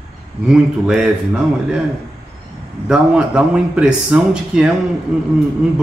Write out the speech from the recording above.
Muito leve, não. Ele dá uma impressão de que é um